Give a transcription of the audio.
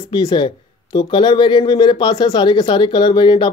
Piece है। तो colour variant भी मेरे पास है, सारे के सारे कलर वेरिएंट।